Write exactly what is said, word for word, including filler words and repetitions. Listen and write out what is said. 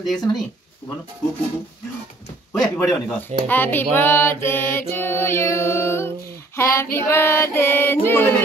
दिएछ नि भन्नु फु फु फु। खोइ ह्याप्पी बर्थडे भनेको। Happy birthday to you. Happy birthday to.